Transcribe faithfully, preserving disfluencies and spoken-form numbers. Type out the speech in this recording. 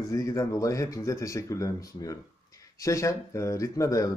İlgiden dolayı hepinize teşekkürlerimi sunuyorum. Şeşen e, ritme dayalı.